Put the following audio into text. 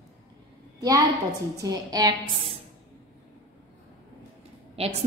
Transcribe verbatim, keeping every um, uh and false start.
ત્યાર પછી છે એક્સ. એક્સ.